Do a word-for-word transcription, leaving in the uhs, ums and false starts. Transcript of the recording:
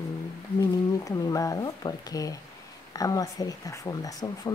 Mi niñito mimado, porque amo hacer estas fundas. Son fundas.